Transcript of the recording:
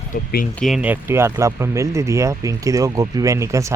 તો પિંકી અને એક્ટિવા આટલા આપણે મેળ દીધી. હા, પિંકી દેવો ગોપીબેન નીકળ.